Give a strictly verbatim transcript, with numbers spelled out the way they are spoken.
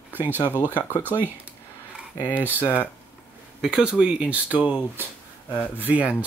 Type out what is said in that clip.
Thing to have a look at quickly is uh, because we installed uh, V N.